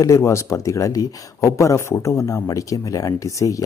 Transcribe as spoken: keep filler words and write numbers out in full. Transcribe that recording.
ಅಲ್ಲಿರುವ ಸ್ಪರ್ಧಿಗಳಲ್ಲಿ ಒಬ್ಬರ ಫೋಟೋವನ್ನ ಮಡಿಕೆ ಮೇಲೆ ಅಂಟಿಸಿ.